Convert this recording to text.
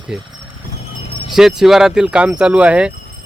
शेत शिवारातील काम चालू आहे.